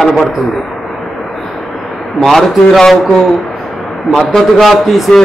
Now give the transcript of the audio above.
కనబడుతుంది. మారుతీరావుకు మద్దతుగా తీసే